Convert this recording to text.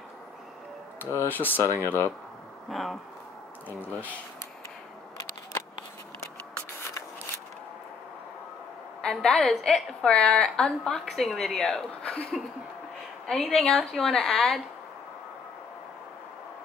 It's just setting it up. Oh. English. And that is it for our unboxing video. Anything else you want to add?